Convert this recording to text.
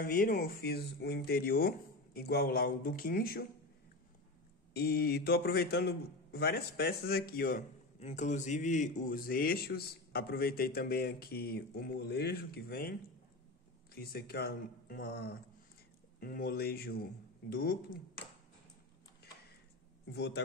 Viram, eu fiz o interior igual lá o do quincho. E tô aproveitando várias peças aqui, ó. Inclusive os eixos. Aproveitei também aqui o molejo que vem. Fiz aqui, ó, um molejo duplo. Vou estar